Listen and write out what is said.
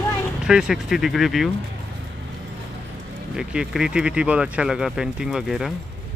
360 degree view. देखिए creativity बहुत अच्छा लगा, पेंटिंग वगैरह।